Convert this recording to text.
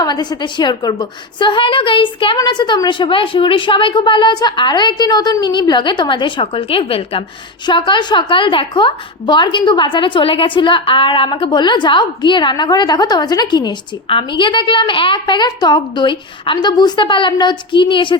তোমাদের সাথে শেয়ার করব। So hello guys, কেমন আছো তোমরা সবাই? আশা করি সবাই খুব ভালো আছো। আরও একটি নতুন মিনি ব্লগে তোমাদের সকলকে welcome. সকাল সকাল দেখো বর কিন্তু বাজারে চলে গেছিলো আর আমাকে বললো যাও গিয়ে রান্নাঘরে দেখো তোমার জন্য কিনে এসেছি। আমি গিয়ে দেখলাম এক প্যাকেট টক দই। আমি তো বুঝতে পারলাম না ও কী নিয়ে এসেছে।